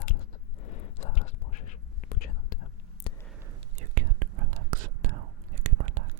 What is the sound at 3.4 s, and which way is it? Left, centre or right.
Whispering, right.